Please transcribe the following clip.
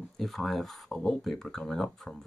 If I have a wallpaper coming up from